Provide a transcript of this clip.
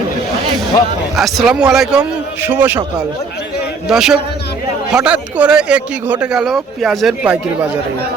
আসসালামু আলাইকুম, শুভ সকাল। দর্শক, হঠাৎ করে একই ঘটে গেল পেঁয়াজের পাইকারি বাজারে।